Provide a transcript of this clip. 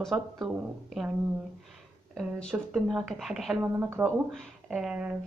اتبسطت ويعني شفت انها كانت حاجة حلوة ان أنا اقراه.